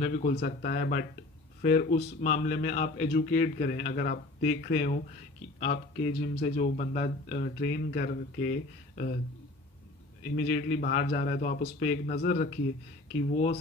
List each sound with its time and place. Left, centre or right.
0.0 s speech: left
10.3 s speech: left